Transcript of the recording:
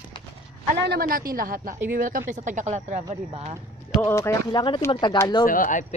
Alam naman natin lahat na i-welcome tayo sa taga Calatrava, di ba? Oo, kaya kailangan natin magtagalog. So, I